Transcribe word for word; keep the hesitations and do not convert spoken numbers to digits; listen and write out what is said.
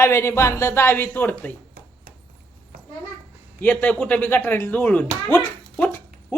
डाव्याने बांधलं, दावी तोडतय, येतय कुठं बी गटारात लोळून. उठ उठ.